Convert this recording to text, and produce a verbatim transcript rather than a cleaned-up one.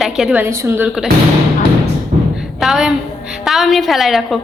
দেখিয়ে দিবানি সুন্দর করে। তাও এম- তাও এমনি ফেলাই রাখো।